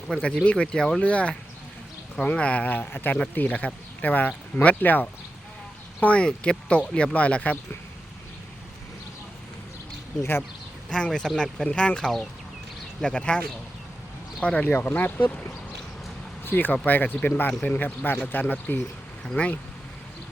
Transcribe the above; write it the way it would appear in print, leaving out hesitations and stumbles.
เพิ่นก็จะมีก๋วยเตี๋ยวเรือ ของอาจารย์นอตตี้แหละครับ แต่ว่าหมดแล้ว ห้อยเก็บโต๊ะเรียบร้อยแล้วครับ นี่ครับทางไปสำนักเพิ่นทางเขา แล้วก็ทางออก พอเราเลี้ยวเข้ามาปุ๊บ ขี่เข้าไปก็จะเป็นบ้านเพิ่นครับบ้านอาจารย์นอตตี้ข้างใน